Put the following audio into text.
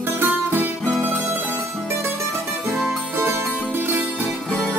(no speech)